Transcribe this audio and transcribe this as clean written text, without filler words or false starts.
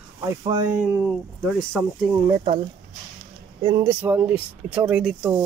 I find there is something metal in this one. This it's already to.